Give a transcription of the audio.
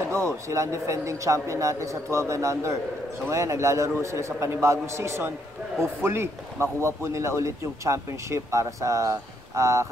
Ago, sila ang defending champion natin sa 12 and under. So ngayon, naglalaro sila sa panibagong season. Hopefully, makuha po nila ulit yung championship para sa